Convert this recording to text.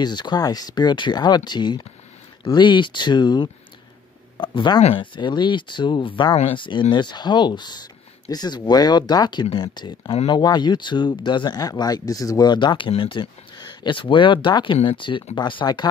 Jesus Christ, spirituality leads to violence. It leads to violence in this host. This is well documented. I don't know why YouTube doesn't act like this is well documented. It's well documented by psychologists.